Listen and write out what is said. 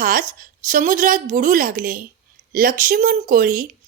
समुद्रात बुडू लागले. लक्ष्मण कोळी.